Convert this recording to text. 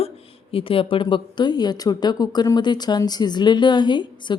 इथे आपण बघतोय या छोट्या कुकरमध्ये छान शिजलेलं आहे.